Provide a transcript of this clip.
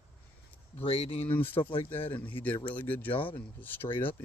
grading and stuff like that, and he did a really good job and was straight up.